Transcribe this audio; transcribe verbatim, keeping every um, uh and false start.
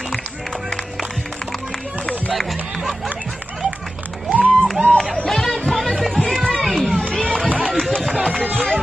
Well done, Thomas and Kerry. The Andersons just crossed the line.